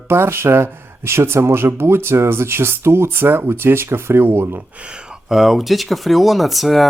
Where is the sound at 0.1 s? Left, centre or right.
Right.